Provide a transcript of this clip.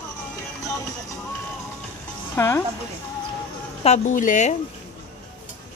Ha? Tabule?